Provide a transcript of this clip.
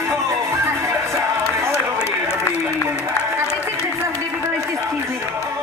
Ale dobrý, dobrý. A teď si představ, kdyby byl ještě střízlivý.